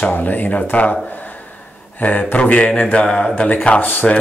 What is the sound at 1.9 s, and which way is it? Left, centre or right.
A man's voice, left.